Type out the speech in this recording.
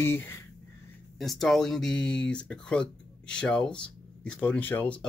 Installing these acrylic shelves, these floating shelves.